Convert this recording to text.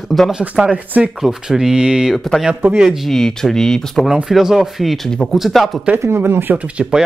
Do naszych starych cyklów, czyli pytania odpowiedzi, czyli z problemów filozofii, czyli wokół cytatu. Te filmy będą się oczywiście pojawiać.